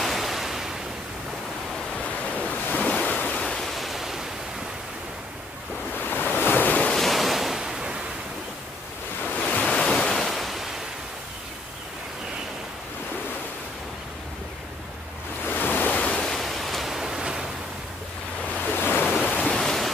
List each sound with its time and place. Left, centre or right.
0.0 s waves: centre
2.7 s waves: left
3.2 s waves: left
3.4 s waves: centre
5.9 s waves: left
7.0 s waves: centre
9.2 s waves: left; by 10.7 s centre
15.4 s waves: left
16.0 s waves: centre
16.3 s pink noise: centre
18.8 s waves: left
19.6 s waves: centre